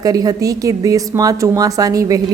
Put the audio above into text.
કરી હતી કે દેશમાં ચોમાસાની વહેલી.